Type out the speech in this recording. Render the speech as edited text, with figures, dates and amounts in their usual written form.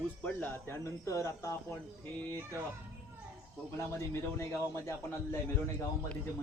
पाऊस पडला त्यानंतर आता आपण थेट कोकणामध्ये मिरवणे गावामध्ये आपण आलेलो आहे. मिरवणे गावामध्ये जे